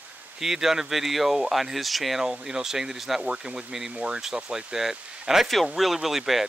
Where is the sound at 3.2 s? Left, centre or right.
Right.